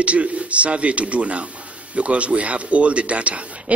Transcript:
Little survey to do now because we have all the data.